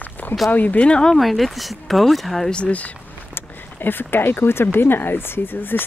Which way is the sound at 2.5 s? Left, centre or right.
Left.